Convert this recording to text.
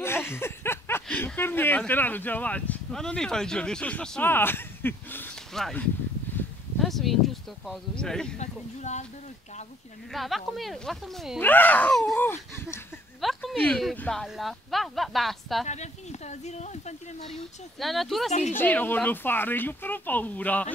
Per niente, no, non ce la faccio. Ma non devi fare il giro, devi solo stare su. Ah. Vai. Adesso viene giusto coso. Io Sei? Fate giù l'albero, il cavo, finalmente. Va come balla. Va, va, basta. Cioè, abbiamo finito l'asilo infantile Mariuccia. La natura si Un giro ribella. voglio fare, io però ho paura.